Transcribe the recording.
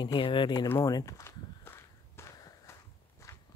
Here early in the morning.